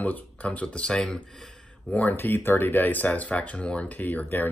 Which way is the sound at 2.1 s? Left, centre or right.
Left.